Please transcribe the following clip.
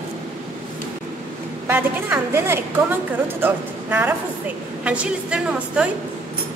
بعد كده عندنا ال common carotid artery، نعرفه إزاي؟ هنشيل ال sternomastoid.